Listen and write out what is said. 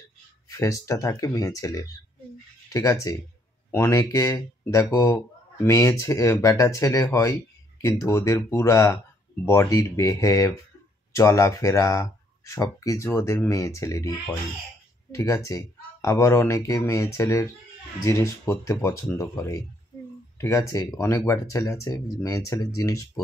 ফেসটা থাকে মেয়ে ছেলের, ঠিক আছে? অনেকে দেখো মেয়ে বেটা ছেলে হয়, কিন্তু ওদের পুরা বডির বিহেভ, চলাফেরা সব কিছু ওদের মেয়ে ছেলেরই হয়, ঠিক আছে? আবার অনেকে মেয়ে ছেলের জিনিস পরতে পছন্দ করে, ঠিক আছে? অনেক বেটা ছেলে আছে মেয়ে ছেলের জিনিস।